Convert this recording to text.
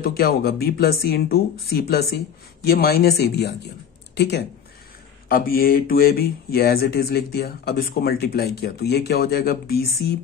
तो क्या होगा, b plus c into c plus a, ये minus A B आ गया, ठीक है। अब ये 2ab ये as it is लिख दिया, अब इसको मल्टीप्लाई किया तो ये क्या हो जाएगा, BC।